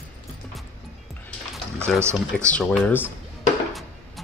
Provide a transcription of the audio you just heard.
These are some extra wires.